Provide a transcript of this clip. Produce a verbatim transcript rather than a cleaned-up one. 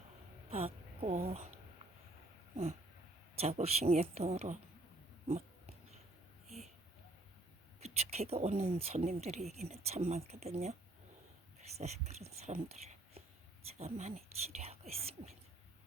받고 어, 좌골신경통으로 막 부축해가 오는 손님들이 여기는 참 많거든요. 그래서 그런 사람들을 제가 많이 치료하고 있습니다.